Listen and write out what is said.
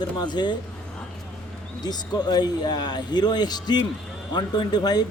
মাঝে ডিস্কো এই hero extreme 125।